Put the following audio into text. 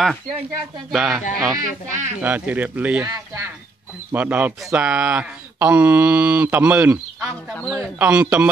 ជើញចា បាទ អរ ជម្រាបលា មកដល់ផ្សារអង្គតាម៉ឺន អង្គតាម៉ឺន អង្គតា។